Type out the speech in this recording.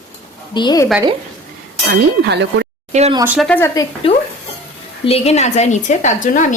দিয়ে এবারে আমি ভালো করে, এবার মশলাটা যাতে একটু লেগে না যায় নিচে, তার জন্য আমি